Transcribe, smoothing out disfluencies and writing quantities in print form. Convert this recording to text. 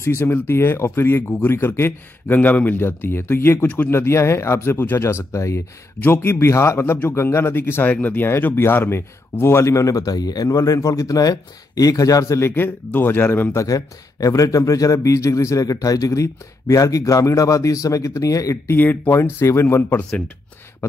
से मिलती है और फिर ये घुघरी करके गंगा में मिल जाती है। तो ये कुछ कुछ नदियां हैं, आपसे पूछा जा सकता है ये, जो कि बिहार मतलब जो गंगा नदी की सहायक नदियां हैं जो बिहार में, वो वाली मैंने बताई है। एनुअल रेनफॉल कितना है? 1000 से लेके 2000 mm तक है। एवरेज टेम्परेचर है 20 डिग्री से लेकर 28 डिग्री। बिहार की ग्रामीण आबादी इस समय कितनी है? 88.71%।